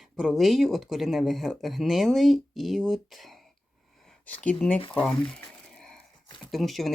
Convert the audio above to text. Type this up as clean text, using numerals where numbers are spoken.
Пролию от кореневих гнилей і от шкідника, тому що вони.